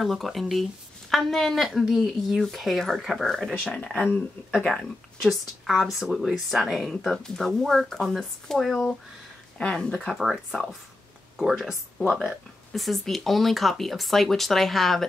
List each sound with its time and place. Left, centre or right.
0.0 s speech: centre
3.5 s speech: centre
4.6 s speech: centre
10.0 s speech: centre